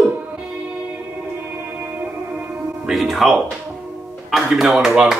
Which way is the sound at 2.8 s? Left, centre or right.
Centre.